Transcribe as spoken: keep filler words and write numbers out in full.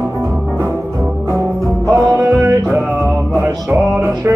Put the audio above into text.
I wanna lay down my sword and shield.